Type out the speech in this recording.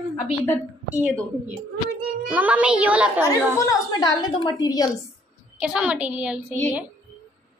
अभी इधर ये दो, ये। मम्मा मैं ये वाला पहनूंगा। अरे रुको ना, उसमें डालने दो मटेरियल्स। कैसा मटेरियल से ये?